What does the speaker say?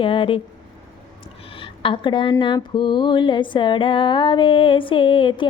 ત્યારે આકડાના ફૂલ સડાવે છે.